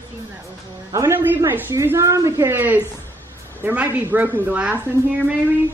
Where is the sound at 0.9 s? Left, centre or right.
Right.